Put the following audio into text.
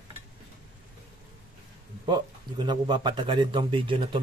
Po, hindi ko na po papatagalin tong video na to.